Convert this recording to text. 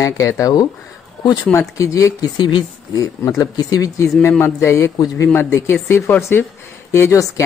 कहता हूँ कुछ मत कीजिए, किसी भी चीज़ में मत जाइए, कुछ भी मत देखिए, सिर्फ और सिर्फ ये जो स्कैम।